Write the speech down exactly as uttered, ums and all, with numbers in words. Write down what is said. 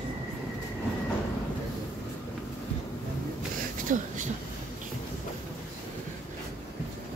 Что? Что?